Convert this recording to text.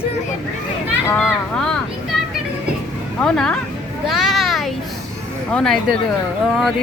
అవునా? అవునా? ఇది అది.